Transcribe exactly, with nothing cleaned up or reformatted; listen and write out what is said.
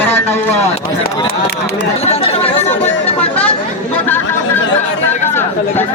नव्वद.